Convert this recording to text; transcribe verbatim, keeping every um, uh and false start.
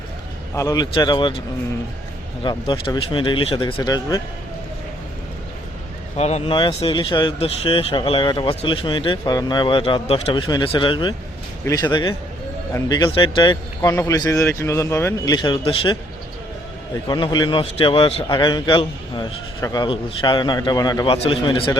আলাওলের চার আবার রাত দশটা বিশ মিনিটে ইলিশা থেকে ছেড়ে আসবে। ফারহান নয় আছে ইলিশার উদ্দেশ্যে সকাল এগারোটা পাঁচচল্লিশ মিনিটে। ফারহান নয় আবার রাত দশটা বিশ মিনিটে ছেড়ে আসবে ইলিশা থেকে। অ্যান্ড বিকেল চারটায় কর্ণফুলী সিরিজের একটি নৌযান পাবেন ইলিশার উদ্দেশ্যে। এই কর্ণফুলী লঞ্চটি আবার আগামীকাল সকাল সাড়ে নয়টা বা নয়টা পাঁচচল্লিশ মিনিটে ছেড়ে।